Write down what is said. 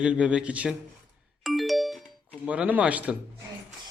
Eylül bebek için kumbaranı mı açtın? Evet.